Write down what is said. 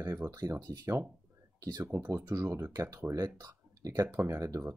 Votre identifiant, qui se compose toujours de quatre lettres, les quatre premières lettres de votre